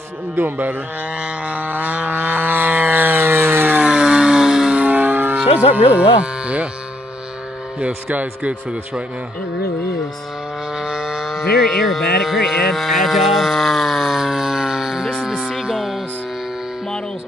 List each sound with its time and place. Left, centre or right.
0.4 s speech: right
1.1 s a sound: right
3.8 s a sound: centre
4.7 s a sound: right
5.9 s speech: right
7.8 s speech: right
10.8 s music: centre
11.6 s speech: centre
15.5 s music: centre